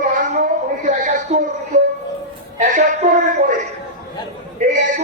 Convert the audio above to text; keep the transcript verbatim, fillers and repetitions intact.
বাহান্ন, উনিশশো একাত্তর, উনিশশো একাত্তরের পরে এই।